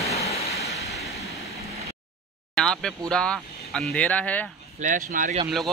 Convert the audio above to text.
यहाँ पे पूरा अंधेरा है, फ्लैश मार के हम लोग को।